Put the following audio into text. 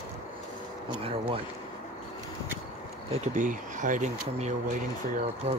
No matter what. They could be hiding from you, waiting for your approach.